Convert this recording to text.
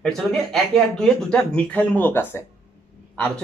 এটা হচ্ছে গিয়ে 1 আর 2 দুইটা মিথাইল মূলক আছে, আর হচ্ছে।